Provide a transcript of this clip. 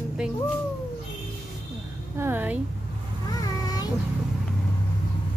Penting. Hai. Hai.